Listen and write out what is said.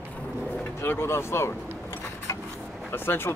It'll go down slower. Essential.